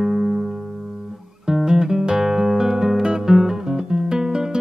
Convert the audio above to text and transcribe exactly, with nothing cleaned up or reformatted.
(no speech)